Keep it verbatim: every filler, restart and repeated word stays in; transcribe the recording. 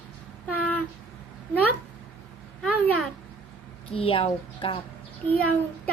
ปานับ ข้าวหยัด เกี่ยวกับ เกี่ยว